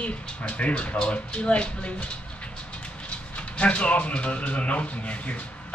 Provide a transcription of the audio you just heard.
My favorite color. You like blue. That's awesome. There's a note in here too.